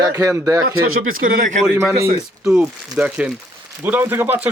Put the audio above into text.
দেখেন দেখেন 500-600 পিস করে রেখে দেই, ঠিক পরিমাণে আছে? স্তূপ দেখেন। গোডাউন থেকে 500।